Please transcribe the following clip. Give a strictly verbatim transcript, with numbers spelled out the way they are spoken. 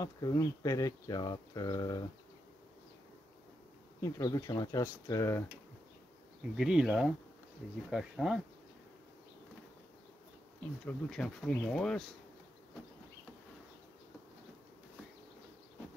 Matcă împerecheată. Introducem această grilă, să zic așa. Introducem frumos.